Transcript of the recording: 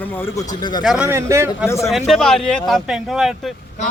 ഒരു കൊച്ചിന്റെ കാരണം എന്റെ ഭാര്യയെ താൻ പെങ്ങളായിട്ട്.